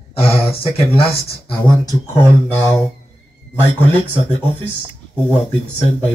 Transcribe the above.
Second last, I want to call now my colleagues at the office who have been sent by